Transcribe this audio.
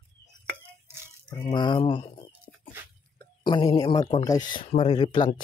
Parang manini magkuan, guys, mari-replant.